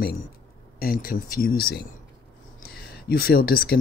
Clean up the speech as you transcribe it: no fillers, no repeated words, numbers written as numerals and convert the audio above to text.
And confusing. You feel disconnected.